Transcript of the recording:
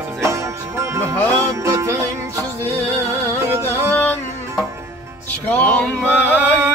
Muhabbetin çizig'idan chiqolmay.